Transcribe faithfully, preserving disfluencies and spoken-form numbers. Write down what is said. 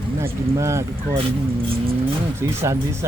น่ากินมากทุกคนอื้อหือสีสันสีสัน